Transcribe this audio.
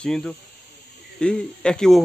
E é que o